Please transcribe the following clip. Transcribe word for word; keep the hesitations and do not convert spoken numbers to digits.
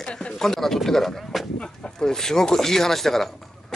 今度は取ってからね。これすごくいい話だから。